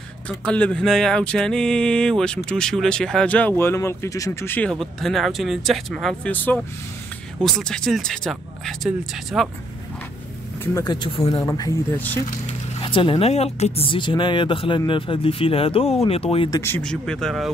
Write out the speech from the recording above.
كنقلب هنايا عاوتاني واش متوشي ولا شي حاجة، والو ما لقيتوش متوشي. هبطت هنا عاوتاني لتحت مع ال faisceau، وصلت حتى لتحتها، حتى لتحتها كما كتشوفوا هنا راه محيد هادشي حتى لهنايا. لقيت الزيت هنايا داخله لنا في هاد les fils هادو، ونيطويت داكشي بجوبيتر.